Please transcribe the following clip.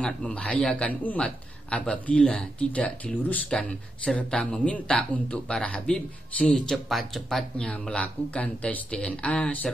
Membahayakan umat apabila tidak diluruskan, serta meminta untuk para habib secepat-cepatnya melakukan tes DNA.